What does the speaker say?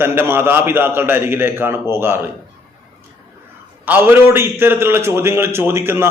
തൻ്റെ മാതാപിതാക്കളുടെ അരികിലേക്കാണ് പോകാറ്. അവരോട് ഇത്തരത്തിലുള്ള ചോദ്യങ്ങൾ ചോദിക്കുന്ന